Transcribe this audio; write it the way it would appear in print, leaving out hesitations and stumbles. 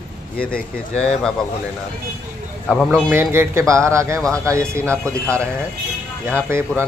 ये देखिए, जय बाबा भोलेनाथ। अब हम लोग मेन गेट के बाहर आ गए, वहाँ का ये सीन आपको दिखा रहे हैं। यहाँ पे पुराना।